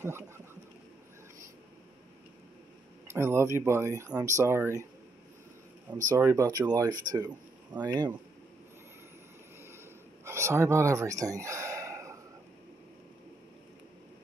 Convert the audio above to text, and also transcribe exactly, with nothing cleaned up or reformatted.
I love you, buddy. I'm sorry. I'm sorry about your life, too. I am. I'm sorry about everything.